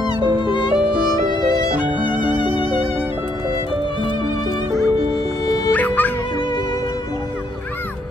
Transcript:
(no speech)